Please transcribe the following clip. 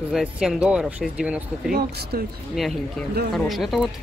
За 7 долларов, 6,93. Да, кстати. Мягенькие, Да, хорошие. Это вот.